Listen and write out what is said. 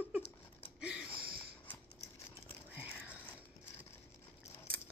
Well.